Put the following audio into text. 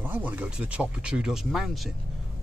I want to go to the top of Troodos Mountain.